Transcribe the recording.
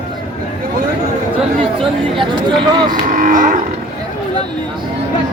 40 40 140।